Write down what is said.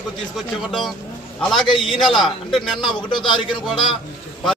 తీసుకొచ్చి ఇవ్వడం, అలాగే ఈ నెల అంటే నిన్న 1వ తారీఖున కూడా.